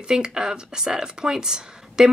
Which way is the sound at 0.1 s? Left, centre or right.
Right.